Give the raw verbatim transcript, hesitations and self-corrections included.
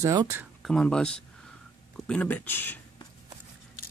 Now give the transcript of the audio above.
Out. Come on, Buzz. Quit being a bitch.